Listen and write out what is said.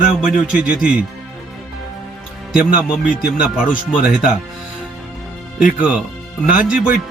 બન્યો છે, જેથી તેમના મમ્મી તેમના પાડોશમાં રહેતા એક નાનજીભાઈ.